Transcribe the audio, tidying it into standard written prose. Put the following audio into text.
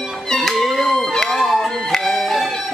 Nếu con thề.